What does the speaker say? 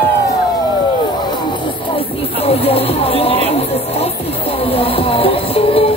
I'm too spicy for your heart. I'm too spicy for your heart.